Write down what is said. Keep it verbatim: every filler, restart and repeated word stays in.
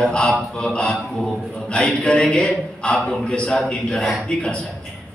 आप आपको गाइड करेंगे, आप उनके साथ इंटरैक्ट भी कर सकते हैं।